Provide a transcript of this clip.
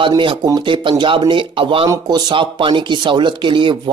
में हुकूमत पंजाब ने अवाम को साफ पानी की सहूलत के लिए।